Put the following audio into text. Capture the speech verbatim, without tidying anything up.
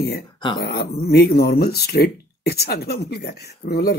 आहे, मी एक normal straight एक चांगला मुलगा आहे. मी मला.